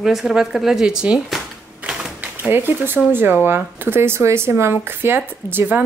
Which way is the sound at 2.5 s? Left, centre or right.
Right.